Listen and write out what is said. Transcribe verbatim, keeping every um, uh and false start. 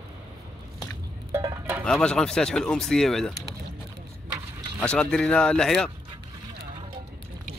ها باش غنفتتحوا الامسيه بعدا. اش غدير لنا اللحية؟